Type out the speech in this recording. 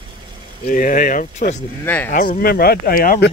Yeah, hey, I trust me. Nasty. I remember. I